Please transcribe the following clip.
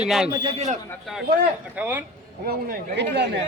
58.